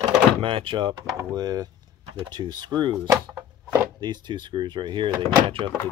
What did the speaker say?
match up with the two screws. These two screws right here, they match up to